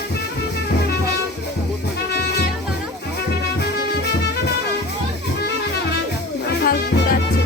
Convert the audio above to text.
মাথা ঘুরাচ্ছে।